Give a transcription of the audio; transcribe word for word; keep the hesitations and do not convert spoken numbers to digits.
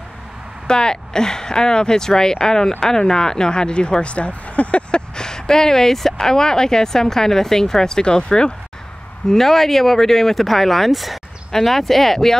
But I don't know if it's right. I don't, I do not know how to do horse stuff. But anyways, I want like a, some kind of a thing for us to go through. No idea what we're doing with the pylons. And that's it. We